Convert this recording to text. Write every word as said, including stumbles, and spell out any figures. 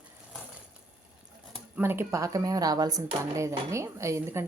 మనకి పాకమేం రావాల్సిన పని లేదండి, ఎందుకంటే.